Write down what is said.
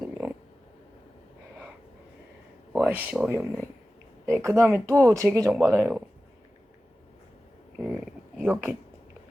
와씨, 어이없네. 네, 그 다음에 또 제 계정 많아요. 이렇게.